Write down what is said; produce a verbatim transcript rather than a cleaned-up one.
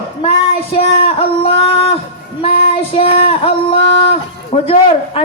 মাশাআল্লাহ, মাশাআল্লাহ। হুজুর।